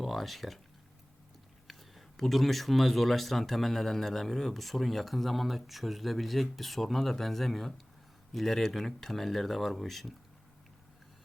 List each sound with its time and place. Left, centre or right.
0.0 s speech: centre
1.6 s speech: centre